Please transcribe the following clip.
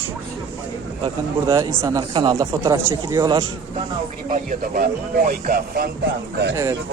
Bakın burada insanlar kanalda fotoğraf çekiliyorlar. Канал Грибоедова, Мойка, Фонтанка. Evet.